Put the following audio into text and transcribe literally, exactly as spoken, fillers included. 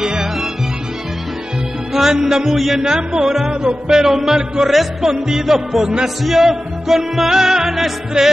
Anda muy enamorado, pero mal correspondido, pues nació con mala estrella.